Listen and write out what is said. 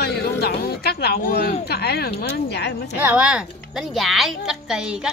Công đoạn cắt đầu rồi, cắt ấy rồi mới đánh giải rồi mới xẻ. Bắt đầu ha, đánh giải, cắt kỳ, cắt.